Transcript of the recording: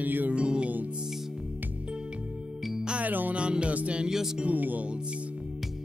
Your rules. I don't understand your schools.